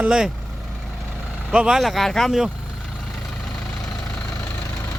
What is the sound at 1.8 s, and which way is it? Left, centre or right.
Speech, centre.